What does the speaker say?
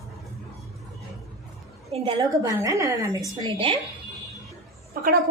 இந்த அளவுக்கு பாருங்கள், நல்லா நான் மிக்ஸ் பண்ணிட்டேன். பக்கோடா.